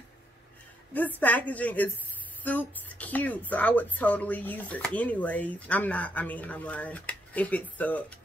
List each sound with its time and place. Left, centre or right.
0.9 s a woman's voice: centre